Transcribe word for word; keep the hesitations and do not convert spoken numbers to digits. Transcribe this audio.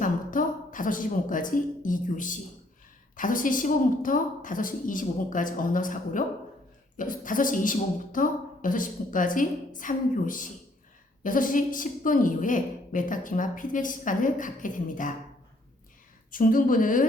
반부터 다섯 시 십오 분까지 이 교시, 다섯 시 십오 분부터 다섯 시 이십오 분까지 언어 사고력, 다섯 시 이십오 분부터 여섯 시 십 분까지 삼 교시, 여섯 시 십 분 이후에 메타키마 피드백 시간을 갖게 됩니다. 중등부는